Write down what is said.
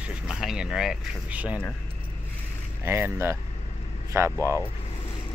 This is my hanging rack for the center and the sidewalls.